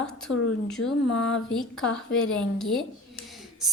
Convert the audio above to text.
Turuncu, mavi, kahverengi.